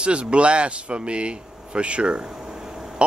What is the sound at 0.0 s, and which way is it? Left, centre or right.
Speech, right.